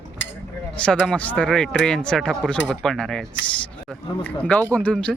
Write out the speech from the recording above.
सदा मास्तर रेठरे यांचा ठाकूर सोबत पळणार आहे आज. गाव कोणतं तुमचं?